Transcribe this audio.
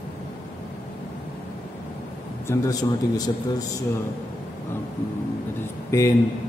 General somatic receptors, that is pain.